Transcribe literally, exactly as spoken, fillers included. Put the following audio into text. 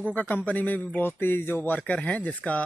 लोगों का कंपनी में भी बहुत ही जो वर्कर हैं जिसका।